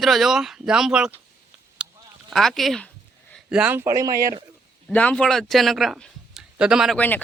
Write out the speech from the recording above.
મિત્રો, જો જામફળ, આખી જામફળીમાં યાર જામફળ જ છે નકરા. તો તમારે કોઈને.